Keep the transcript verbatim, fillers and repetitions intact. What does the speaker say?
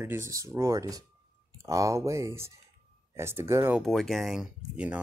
And sororities. Always. That's the good old boy gang, you know.